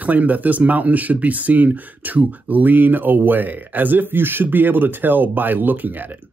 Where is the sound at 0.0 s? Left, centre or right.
Right.